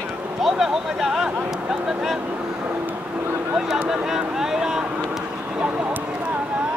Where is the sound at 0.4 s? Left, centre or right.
Centre.